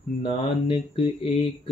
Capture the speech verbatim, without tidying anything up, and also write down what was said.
Nanak एक।